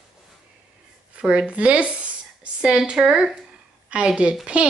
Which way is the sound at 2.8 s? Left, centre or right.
Centre.